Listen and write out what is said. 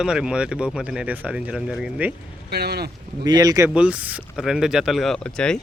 మరి మొదటి బహుమతిని అయితే సాధించడం జరిగింది. బిఎల్కే బుల్స్ రెండు జతలుగా వచ్చాయి.